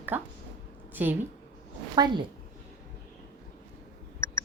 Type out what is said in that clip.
ചെവി, പല്ല്.